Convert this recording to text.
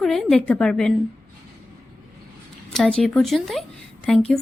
করে দেখতে পারবেন। তো আজ এই পর্যন্তই। Thank you.